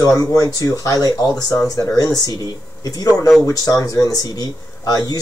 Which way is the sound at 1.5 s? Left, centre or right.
Left.